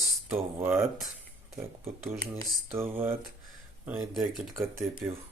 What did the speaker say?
100 Вт. Так, потужність 100 Вт. Ну і декілька типів.